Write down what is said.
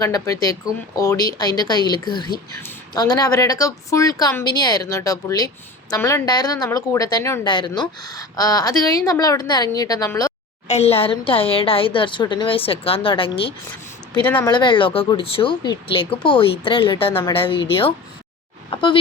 കണ്ടപ്പോഴത്തേക്കും ഓടി അതിന്റെ കയ്യിൽ കയറി. അങ്ങനെ അവരുടെയൊക്കെ ഫുൾ കമ്പനി ആയിരുന്നു കേട്ടോ പുള്ളി. നമ്മളുണ്ടായിരുന്നു, നമ്മൾ കൂടെ തന്നെ ഉണ്ടായിരുന്നു. അത് കഴിഞ്ഞ് നമ്മൾ അവിടെ നിന്ന് ഇറങ്ങിയിട്ടോ. നമ്മൾ എല്ലാവരും ടയേർഡായി, ദർശൂട്ടിന് വിശക്കാൻ തുടങ്ങി. പിന്നെ നമ്മൾ വെള്ളമൊക്കെ കുടിച്ചു, വീട്ടിലേക്ക് പോയി. ഇത്രയേ ഉള്ളൂ കേട്ടോ നമ്മുടെ വീഡിയോ. അപ്പോൾ.